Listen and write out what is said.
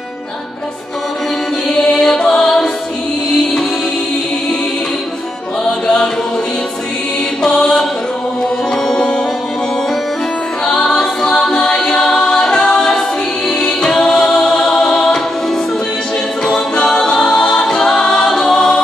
Над просторным небом синим Богородицы покров. Православная Россия слышит звон колоколов.